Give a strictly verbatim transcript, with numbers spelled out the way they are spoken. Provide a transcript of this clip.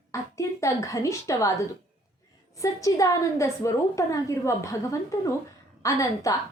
ಅತ್ಯಂತ ಘನಿಷ್ಠವಾದುದು. ಸಚ್ಚಿದಾನಂದ ಸ್ವರೂಪನಾಗಿರುವ ಭಗವಂತನು ಅನಂತ.